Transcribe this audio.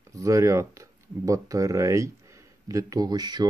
Заряд батарей для того, щоб